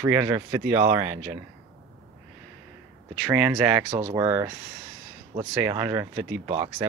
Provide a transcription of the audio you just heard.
$350 engine. The transaxle's worth, let's say, 150 bucks.